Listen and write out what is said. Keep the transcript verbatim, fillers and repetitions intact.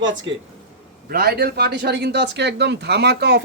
আজকে bridal party sari কিন্তু আজকে একদম ধামাকা।